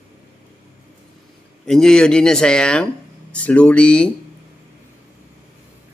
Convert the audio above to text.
Enjoy your dinner, sayang. Slowly.